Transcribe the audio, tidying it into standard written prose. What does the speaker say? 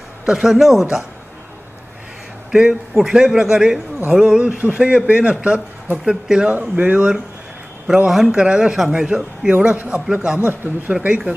तसं न होता ते कुठल्याही प्रकारे हळूहळू सुसह्य पेन असतात, फक्त तिला वेळेवर प्रवाहन करायला सांगायचं, एवढंच आपलं काम असतं, दुसरं काही.